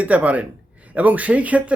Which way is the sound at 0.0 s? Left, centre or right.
Right.